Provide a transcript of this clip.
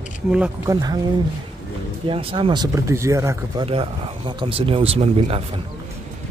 Melakukan hal yang sama seperti ziarah kepada makam Sayyidina Utsman bin Affan.